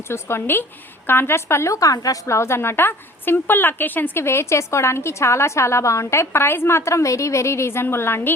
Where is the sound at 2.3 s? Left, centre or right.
Left.